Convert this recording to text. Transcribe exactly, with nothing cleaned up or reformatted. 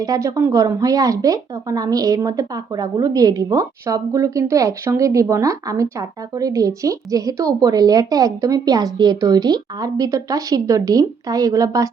এটা যখন গরম হয়ে আসবে তখন আমি এর মধ্যে পাকোড়াগুলো দিয়ে দিব। সবগুলো কিন্তু একসঙ্গে দিব না, আমি চারটা করে দিয়েছি। যেহেতু উপরের লেয়ারটা একদমই পেঁয়াজ দিয়ে তৈরি আর ভিতরটা সিদ্ধ ডিম, তাই এগুলো।